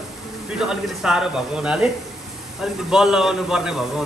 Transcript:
पिठो अलिकति साह्रो भएको हुनाले अलिकति बल लगाउनु पर्ने भएको।